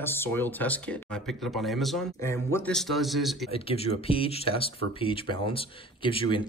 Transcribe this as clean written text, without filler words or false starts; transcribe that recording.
Soil Test Kit. I picked it up on Amazon. And what this does is it gives you a pH test for pH balance, gives you an